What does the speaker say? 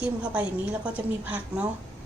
จิ้มเข้าไปอย่างนี้แล้วก็จะมีผักเนาะ